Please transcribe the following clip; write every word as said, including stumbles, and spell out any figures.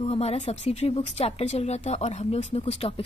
तो हमारा subsidiary books chapter चल रहा था और हमने उसमें कुछ टॉपिक्स।